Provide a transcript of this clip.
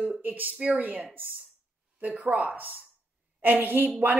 experience the cross. And one